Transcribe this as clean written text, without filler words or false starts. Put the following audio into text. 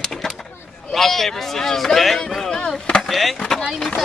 Rock, paper, scissors, okay? Okay? Not even.